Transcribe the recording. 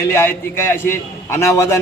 आहे, ती काही अशी अनावधान.